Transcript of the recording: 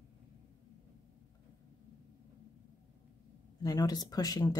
And I notice pushing